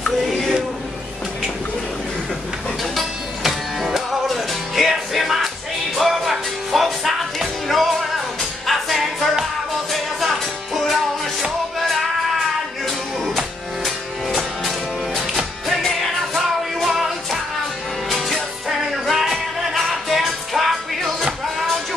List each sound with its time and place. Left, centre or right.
3.4 s music: centre
13.8 s music: centre